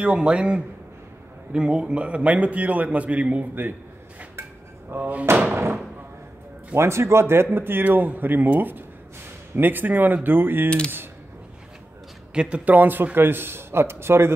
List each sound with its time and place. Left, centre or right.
0.0 s a man's voice: right
4.4 s a sound: right
6.7 s a man's voice: right
12.4 s a man's voice: centre; by 14.3 s right